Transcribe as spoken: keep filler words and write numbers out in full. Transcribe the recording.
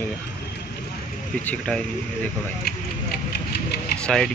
पीछे का टायर ये देखो भाई, साइड।